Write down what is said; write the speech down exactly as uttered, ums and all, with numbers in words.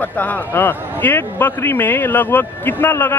हाँ। हाँ, एक बकरी में लगभग कितना लगा?